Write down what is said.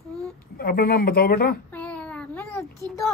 अपना नाम बताओ बेटा। मेरा नाम है।